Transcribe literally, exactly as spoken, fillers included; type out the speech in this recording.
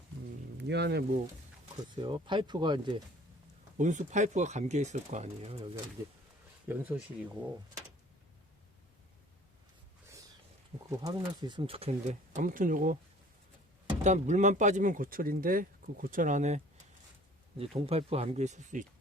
음, 이 안에 뭐 글쎄요, 파이프가 이제 온수 파이프가 감겨 있을 거 아니에요. 여기가 이제 연소실이고 그거 확인할 수 있으면 좋겠는데, 아무튼 요거 일단 물만 빠지면 고철인데 그 고철 안에 이제 동파이프가 감겨 있을 수 있,